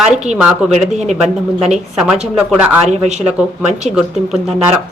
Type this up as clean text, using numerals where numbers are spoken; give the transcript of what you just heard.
వారికి మాకు విడదీయని బంధముందని, సమాజంలో కూడా ఆర్యవైశ్యులకు మంచి గుర్తింపుందన్నారు.